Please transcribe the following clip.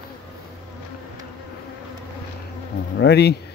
Alrighty.